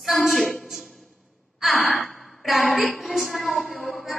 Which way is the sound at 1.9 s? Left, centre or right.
Centre.